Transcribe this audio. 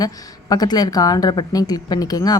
பக்கத்தில் இருக்க ஆல்ன்ற பட்டனையும் கிளிக் பண்ணிக்கோங்க.